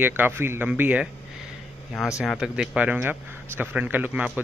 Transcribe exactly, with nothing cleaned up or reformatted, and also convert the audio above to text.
ये काफ़ी लंबी है, यहाँ से यहाँ तक देख पा रहे होंगे आप। इसका फ्रंट का लुक मैं आपको।